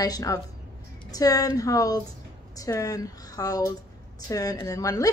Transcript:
Of turn, hold, turn, hold, turn, and then one lift.